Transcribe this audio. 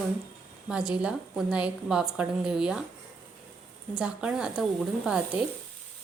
भाजीला पुन्हा एक वाफ काढून घेऊया. झाकण आता उघडून पाहते.